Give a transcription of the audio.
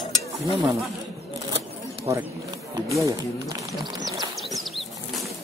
Ini mana? Korek di gua ya?